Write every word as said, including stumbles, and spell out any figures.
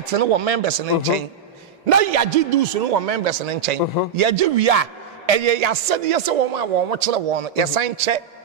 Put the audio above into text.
No wɔ members no nkyɛn na yɛagye dues no wɔ members no nkyɛn. Yɛgye wie a, ɛyɛ yɛasɛdeɛ sɛ wɔn a wɔn ho kyerɛ wɔn no, yɛsan kyɛ.